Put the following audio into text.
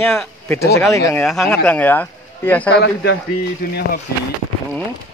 Beda sekali Kang ya, hangat Kang ya. Iya, saya kalau sudah di dunia hobi.